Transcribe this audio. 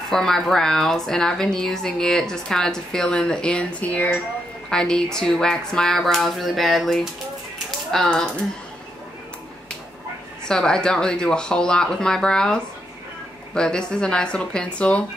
For my brows, and I've been using it just kind of to fill in the ends here. I need to wax my eyebrows really badly. So I don't really do a whole lot with my brows, but this is a nice little pencil.